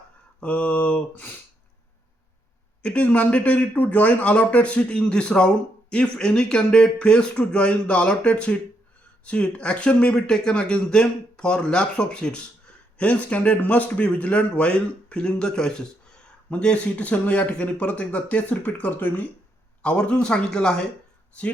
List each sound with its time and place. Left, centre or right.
0.3 s speech: left
2.8 s speech: left
19.8 s speech: left